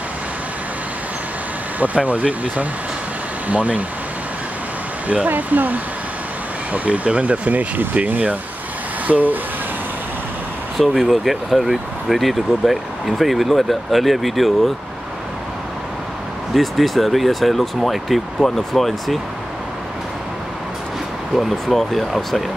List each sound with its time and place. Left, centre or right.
1.8 s speech: right
5.0 s speech: right
10.8 s speech: centre
16.5 s speech: centre
21.4 s speech: centre